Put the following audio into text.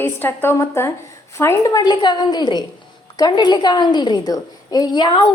Taste ಆಗ್ತಾವೆ ಮತ್ತು find ಮಾಡ್ಲಿಕ್ಕೆ ಆಗಂಗಿಲ್ಲ ರೀ, ಕಂಡಿಡ್ಲಿಕ್ಕೆ ಆಗಂಗಿಲ್ಲ ರೀ. ಇದು ಯಾವ.